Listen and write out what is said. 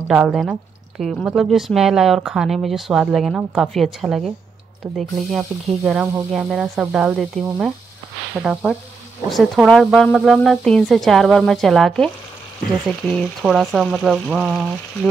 डाल देना कि मतलब जो स्मेल आए और खाने में जो स्वाद लगे ना, वो काफ़ी अच्छा लगे। तो देख लीजिए यहाँ पे घी गर्म हो गया मेरा, सब डाल देती हूँ मैं फटाफट। उसे थोड़ा बार मतलब ना 3 से 4 बार मैं चला के, जैसे कि थोड़ा सा मतलब।